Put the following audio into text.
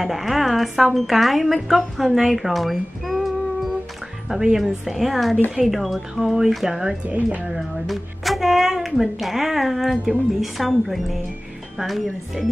Đã xong cái make up hôm nay rồi. Và bây giờ mình sẽ đi thay đồ thôi. Trời ơi, trễ giờ rồi đi. Ta-da, mình đã chuẩn bị xong rồi nè. Và bây giờ mình sẽ đi.